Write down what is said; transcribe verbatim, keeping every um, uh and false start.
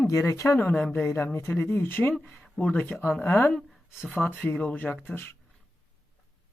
Gereken önemli eylem nitelediği için buradaki an en sıfat fiil olacaktır.